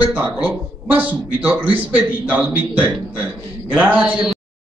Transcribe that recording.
Spettacolo, ma subito rispedita al mittente. Grazie.